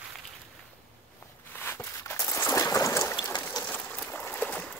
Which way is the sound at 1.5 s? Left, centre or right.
Left.